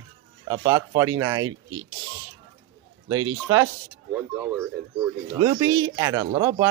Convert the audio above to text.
$1.49 each. Ladies first. $1.49. Ruby and a little.